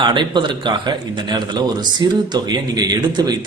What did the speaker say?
அடைப்பதற்காக இந்த நேரத்துல ஒரு சிறு தொகையை நீங்க எடுத்து வைத்து